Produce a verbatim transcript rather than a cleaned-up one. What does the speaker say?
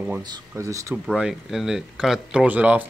Ones because it's too bright and it kind of throws it off.